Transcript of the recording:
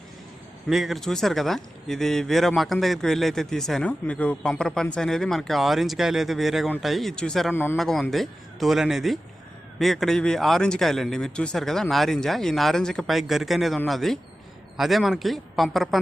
మీకు ఇక్కడ చూశారు కదా, ఇది వేరే మకం దగ్గరికి వెళ్ళి అయితే తీశాను. మీకు పంపర్ పన్స్ అనేది మనకి ఆరెంజ్ కాయలు అయితే వేరేగా ఉంటాయి. ఇది చూసారా, నున్నగా ఉంది తోలు అనేది. మీకు ఇక్కడ ఇవి ఆరెంజ్ కాయలు అండి. మీరు చూసారు కదా, నారింజ. ఈ నారింజకి పై గరిక అనేది ఉన్నది. అదే మనకి పంపర్.